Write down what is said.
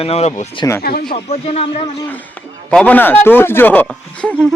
আমরা বসছি না। এখন পপর জন্য আমরা মানে পাবো না তুর্য।